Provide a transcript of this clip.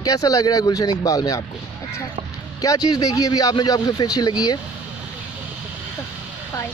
कैसा लग रहा है गुलशन इकबाल में आपको? अच्छा। क्या चीज़ देखी अभी आपने जो आपको सबसे अच्छी लगी है? सफाई।